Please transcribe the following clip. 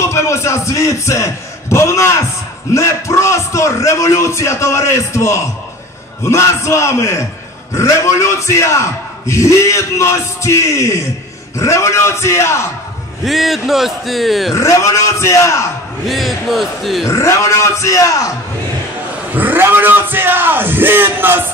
Відступимося звідси, бо в нас не просто революція, товариство. В нас з вами революція гідності! Революція! Гідності! Революція! Гідності! Революція! Революція гідності!